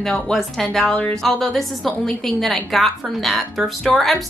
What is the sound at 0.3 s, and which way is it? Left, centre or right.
A woman's voice, centre.